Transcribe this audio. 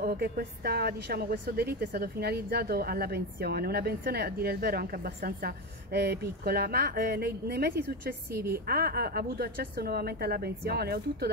Che diciamo, questo delitto è stato finalizzato alla pensione, una pensione a dire il vero anche abbastanza piccola, ma nei mesi successivi ha avuto accesso nuovamente alla pensione o tutto?